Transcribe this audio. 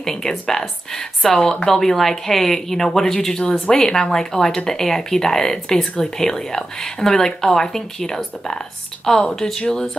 Think is best. So they'll be like, hey, you know, what did you do to lose weight? And I'm like, oh, I did the AIP diet. It's basically paleo. And they'll be like, oh, I think keto's the best. Oh, did you lose